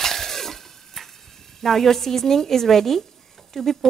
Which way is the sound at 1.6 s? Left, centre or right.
Centre.